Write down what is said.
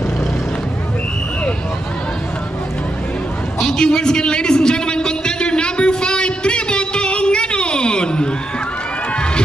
Okay, once again, ladies and gentlemen, contender number 5, Tribo Tonganon.